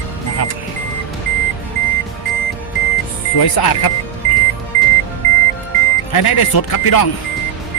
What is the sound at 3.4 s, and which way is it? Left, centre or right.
Speech, left.